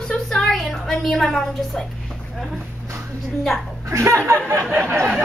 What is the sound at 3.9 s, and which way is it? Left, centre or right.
Speech, right.